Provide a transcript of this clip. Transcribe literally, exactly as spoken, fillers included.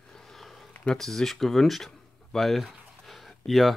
Hat sie sich gewünscht, weil ihr